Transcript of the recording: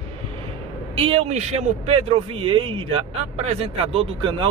E eu me chamo Pedro Vieira, apresentador do canal.